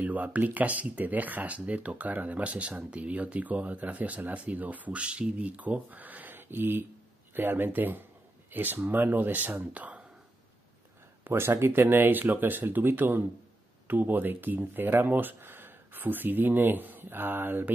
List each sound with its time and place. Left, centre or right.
0.0 s speech: right
11.2 s speech: right